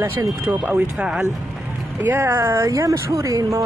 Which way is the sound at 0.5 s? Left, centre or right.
Right.